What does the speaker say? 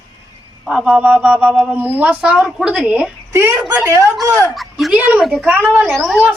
ಬಾ ಬಾ ಬಾ ಬಾ ಬಾ ಬಾ, 30,000 ಕುಡಿದ್ರಿ? ತೀರ್ತಲ್ಲಿ ಅದು. ಇದೇನು ಮತ್ತೆ ಕಾಣವಲ್ಲ 30.